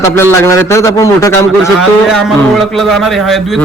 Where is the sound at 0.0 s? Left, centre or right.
Centre.